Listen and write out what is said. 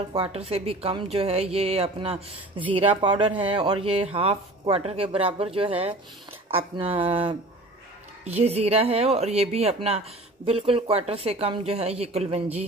Quarter से भी कम जो है ये अपना ज़ीरा पाउडर है और ये हाफ क्वार्टर के बराबर जो है अपना ये ज़ीरा है और ये भी अपना बिल्कुल क्वार्टर से कम जो है ये कलौंजी।